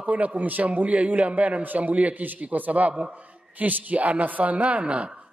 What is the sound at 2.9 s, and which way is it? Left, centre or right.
A man's voice, right.